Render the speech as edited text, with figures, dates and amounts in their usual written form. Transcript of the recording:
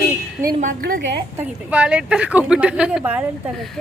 ನಿನ್ ಮಗಳಿಗೆ ತೆಗಿತೆ. ಬಾಳೆ ತರಕ್ ಹೋಗ್ಬಿಟ್ಟು. ಮಗಳಿಗೆ ಬಾಳೆಹಣ್ಣು ತಗಕ್ಕೆ.